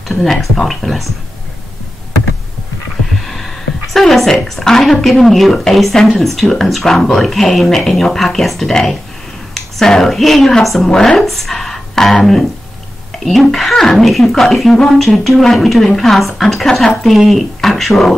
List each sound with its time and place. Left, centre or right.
0.1 s speech: centre
3.2 s a sound: centre
5.0 s speech: centre
10.9 s speech: centre
11.1 s speech: centre
11.5 s music: centre
12.2 s speech: centre